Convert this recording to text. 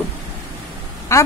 આ.